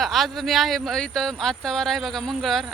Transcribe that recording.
आज मी आहे इथं, आजचा वार आहे बघा मंगळवार.